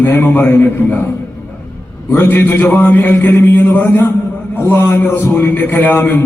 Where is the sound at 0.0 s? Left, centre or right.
Left.